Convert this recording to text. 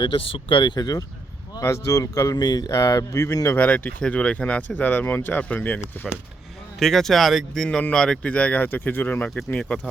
এটা সুক্কারি খেজুর, মাজদুল, কলমি, বিভিন্ন ভ্যারাইটি খেজুর এখানে আছে। যারা মন চায় আপনারা নিয়ে নিতে পারেন। ঠিক আছে, আরেকদিন অন্য আরেকটি জায়গায় হয়তো খেজুরের মার্কেট নিয়ে কথা।